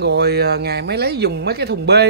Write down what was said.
Rồi ngài mới lấy dùng mấy cái thùng B.